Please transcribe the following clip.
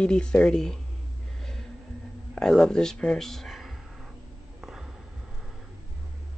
BD30. I love this purse.